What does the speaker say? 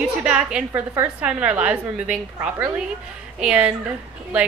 YouTube back, and for the first time in our lives, we're moving properly, and